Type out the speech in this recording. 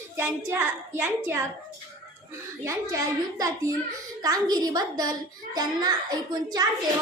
यांच्या युद्धातील कामगिरीबद्दल त्यांना एकूण चार सेवा.